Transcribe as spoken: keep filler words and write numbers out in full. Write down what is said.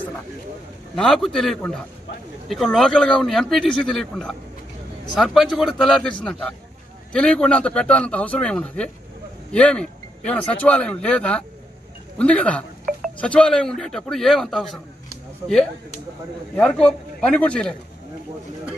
నాకు తెలియకుండా, ఇక్కడ లోకల్గా ఉన్న ఎంపీటీసీ తెలియకుండా, సర్పంచ్ కూడా తెల్లారి తెలిసిందంట. తెలియకుండా అంత పెట్టాలంత అవసరం ఏమున్నది? ఏమి ఏమైనా సచివాలయం లేదా? ఉంది కదా. సచివాలయం ఉండేటప్పుడు ఏమంత అవసరం? ఏ ఎవరికో పని కూడా చేయలేదు.